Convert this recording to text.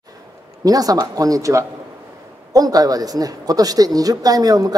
皆様こんにちは。今回はですね、今年で20回目を迎